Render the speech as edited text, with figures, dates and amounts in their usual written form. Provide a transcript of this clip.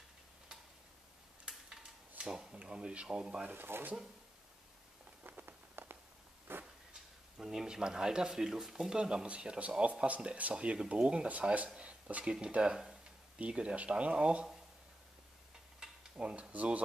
So, dann haben wir die Schrauben beide draußen. Nun nehme ich meinen Halter für die Luftpumpe, da muss ich etwas aufpassen, der ist auch hier gebogen, das heißt, das geht mit der Biege der Stange auch. Und so